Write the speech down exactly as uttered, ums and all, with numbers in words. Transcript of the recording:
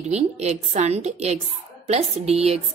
Between x and x plus dx.